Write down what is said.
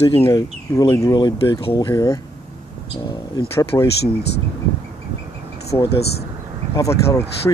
Digging a really, really big hole here in preparation for this avocado tree.